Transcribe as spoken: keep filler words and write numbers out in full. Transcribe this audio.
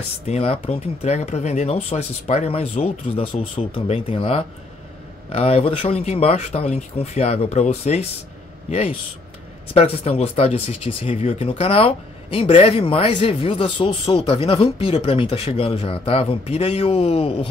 Tem lá pronta entrega para vender, não só esse Spider, mas outros da Soul Soul também tem lá. Ah, eu vou deixar o link aí embaixo, tá? Um link confiável para vocês. E é isso. Espero que vocês tenham gostado de assistir esse review aqui no canal. Em breve, mais reviews da Soul Soul. Tá vindo a Vampira pra mim, tá chegando já, tá? A Vampira e o, o